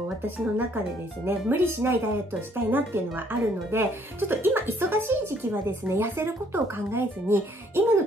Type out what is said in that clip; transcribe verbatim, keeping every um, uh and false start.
私の中でですね、無理しないダイエットをしたいなっていうのはあるので、ちょっと今忙しい時期はですね、痩せることを考えずに、今の